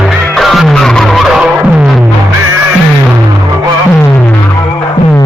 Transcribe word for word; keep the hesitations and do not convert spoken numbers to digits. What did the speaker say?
(no speech)